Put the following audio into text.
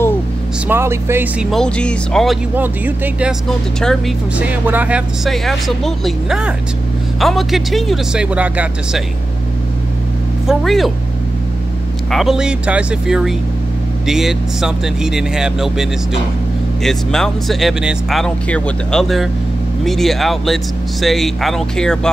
Smiley face emojis all you want. Do you think that's going to deter me from saying what I have to say? Absolutely not. I'm going to continue to say what I got to say. For real. I believe Tyson Fury did something he didn't have no business doing. It's mountains of evidence. I don't care what the other media outlets say. I don't care about